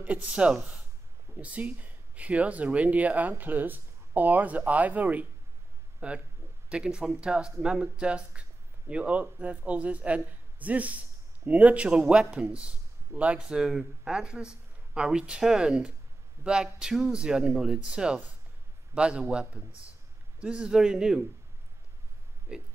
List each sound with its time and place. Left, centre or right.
0.0 s speech: centre
22.5 s speech: centre